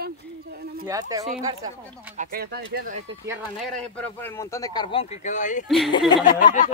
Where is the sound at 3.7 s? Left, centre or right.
Centre.